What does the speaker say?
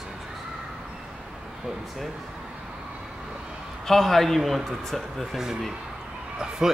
Inches. Foot and 6? How high do you want the thing to be? A foot.